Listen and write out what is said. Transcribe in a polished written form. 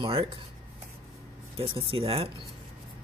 Mark. You guys can see that.